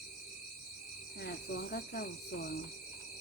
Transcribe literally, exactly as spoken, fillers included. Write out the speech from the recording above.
ห้าสองก็เก้าสอง